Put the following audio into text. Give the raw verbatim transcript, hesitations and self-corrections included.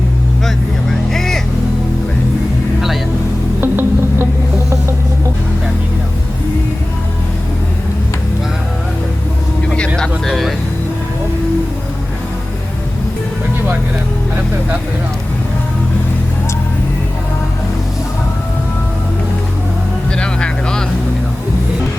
ก็อย่าไปเอ๊ะ อะไรอ่ะ แบบนี้ที่เรา อยู่พี่เก็บตัดเลย เมื่อกี้บอลกันนะอันนั้นเติมตัดเลยเรา จะได้ห่างกันเนาะ